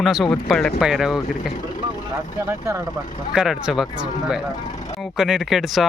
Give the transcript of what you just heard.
कुणासोबत पडल्या पायऱ्या वगैरे काय? कराडचं बागचं. बर, कनेरखेडचा.